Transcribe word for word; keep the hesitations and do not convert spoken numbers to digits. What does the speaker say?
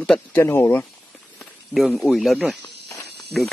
Tận chân hồ luôn. Đường ủi lớn rồi. Đường.